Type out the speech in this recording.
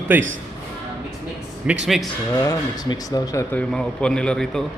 Taste. Mix mix. Mix mix. Ah, mix mix daw siya. Ito yung mga upuan nila rito.